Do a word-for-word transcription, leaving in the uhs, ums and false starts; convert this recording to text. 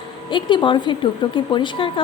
একটি বরফের টুকরোকে পরিষ্কার।